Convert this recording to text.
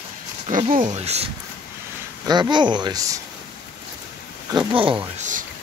Good boys. Good boys. Good boys.